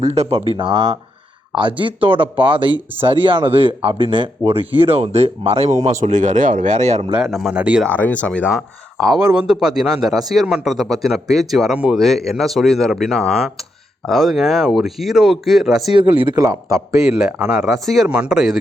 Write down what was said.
Build up அப்படின்னா, அஜித்தோட பாதை சரியானது அப்படின்னு ஒரு ஹீரோ வந்து மறைமுகமாக சொல்லியிருக்காரு. அவர் வேற யாரும் இல்லை, நம்ம நடிகர் அரவிந்த் சாமி தான். அவர் வந்து பார்த்தீங்கன்னா இந்த ரசிகர் மன்றத்தை பற்றின பேச்சு வரும்போது என்ன சொல்லியிருந்தார் அப்படின்னா, அதாவதுங்க ஒரு ஹீரோவுக்கு ரசிகர்கள் இருக்கலாம், தப்பே இல்லை. ஆனால் ரசிகர் மன்றம் எதுக்கு?